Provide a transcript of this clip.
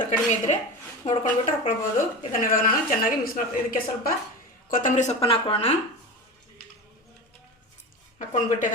ಕಡಿಮೆ ಇದ್ದರೆ ನೋಡ್ಕೊಂಡ್ಬಿಟ್ಟು ಹಾಕ್ಕೊಳ್ಬೋದು. ಇದನ್ನು ಇವಾಗ ನಾನು ಚೆನ್ನಾಗಿ ಮಿಕ್ಸ್ ಮಾಡ್ತೀನಿ. ಇದಕ್ಕೆ ಸ್ವಲ್ಪ ಕೊತ್ತಂಬರಿ ಸೊಪ್ಪನ್ನು ಹಾಕೊಳ್ಳೋಣ. ಹಾಕ್ಕೊಂಡ್ಬಿಟ್ಟು.